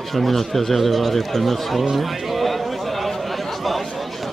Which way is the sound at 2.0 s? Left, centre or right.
Centre.